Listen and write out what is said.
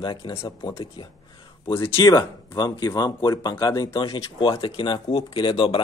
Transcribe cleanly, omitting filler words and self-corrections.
Aqui nessa ponta aqui, ó. Positiva? Vamos que vamos, couro e pancada. Então a gente corta aqui na curva, porque ele é dobrado.